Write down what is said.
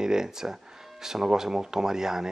Penitenza, che sono cose molto mariane.